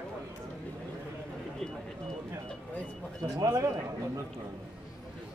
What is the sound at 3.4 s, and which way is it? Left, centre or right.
Speech, right.